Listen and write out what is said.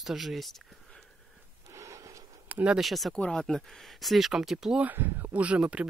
Жесть. Надо сейчас аккуратно. Слишком тепло. Уже мы